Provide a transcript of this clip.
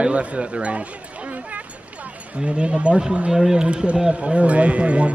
I left it at the range. And in the marshaling area, we should have air rifle.